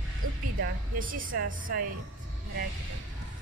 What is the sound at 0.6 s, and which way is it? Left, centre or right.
A woman's voice, right.